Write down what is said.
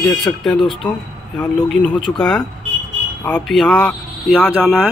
देख सकते हैं दोस्तों, यहाँ लॉगिन हो चुका है। आप यहाँ जाना है।